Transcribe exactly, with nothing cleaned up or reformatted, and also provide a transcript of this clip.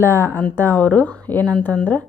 ಅಂತ ಅವರು ಏನಂತಂದ್ರೆ.